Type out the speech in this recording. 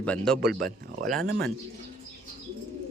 Ban, double ban. Wala naman.